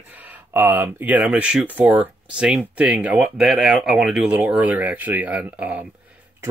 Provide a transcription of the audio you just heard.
Again, I'm going to shoot for same thing. I want that out. I want to do a little earlier actually on.